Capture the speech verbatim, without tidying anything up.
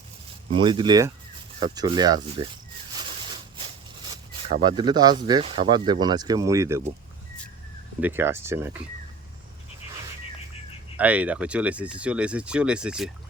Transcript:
মুড়ি দিলে সব চলে আসবে, খাবার দিলে তো আসবে, খাবার দেবো না আজকে, মুড়ি দেবো। দেখে আসছে নাকি। এই দেখো চলে এসেছে, চলে এসেছে, চলে এসেছে।